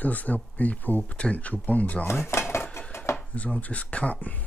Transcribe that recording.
Because they'll be for potential bonsai, is I'll just cut.